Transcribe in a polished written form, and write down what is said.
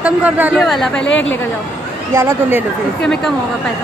खत्म कर डालो। ये वाला पहले एक लेकर जाओ। ये वाला तो ले लो फिर। इसके में कम होगा पैसा।